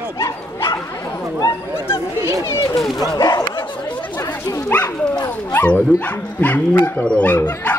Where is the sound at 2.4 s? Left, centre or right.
Left.